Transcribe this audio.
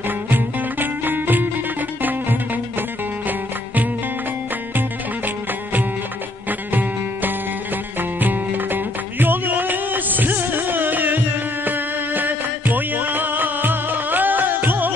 Yol üstüne koya.